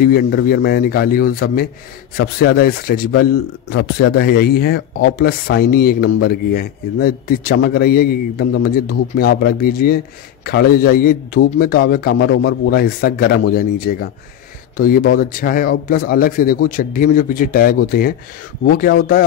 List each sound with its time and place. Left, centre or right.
0.0 s a man's voice: left
6.0 s speech: left
6.5 s a man's voice: left
12.1 s a man's voice: left